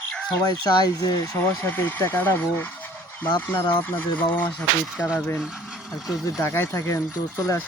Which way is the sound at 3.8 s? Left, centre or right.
Left.